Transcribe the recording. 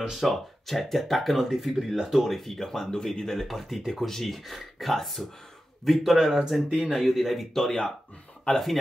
Non so, cioè ti attaccano al defibrillatore, figa, quando vedi delle partite così, cazzo. Vittoria dell'Argentina, io direi vittoria alla fine.